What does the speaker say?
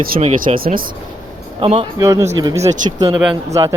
İletişime geçersiniz. Ama gördüğünüz gibi bize çıktığını ben zaten